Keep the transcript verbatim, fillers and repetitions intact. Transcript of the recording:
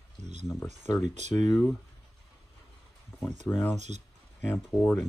This is number thirty-two, point three ounces, hand poured in.